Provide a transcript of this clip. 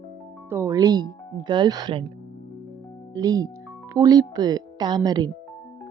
தோழி, girl friend. லி புளிப்பு, tamarin.